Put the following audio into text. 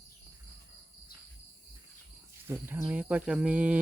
ส่วนทางนี้ก็จะมี